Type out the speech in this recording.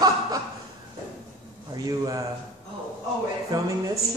Are you filming this?